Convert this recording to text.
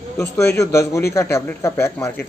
दोस्तों, ये जो 10 गोली का टैबलेट का पैक मार्केट